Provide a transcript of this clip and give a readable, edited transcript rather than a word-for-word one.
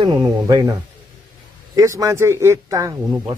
हुनु हुँदैन। यसमा चाहिँ एकता हुनुपर्छ।